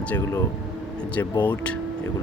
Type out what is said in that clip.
যেগুলো যে বোট, এগুলো।